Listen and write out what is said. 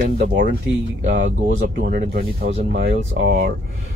The warranty goes up to 120,000 miles or